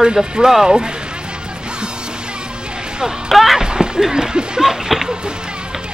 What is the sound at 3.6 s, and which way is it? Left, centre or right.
Speech, right.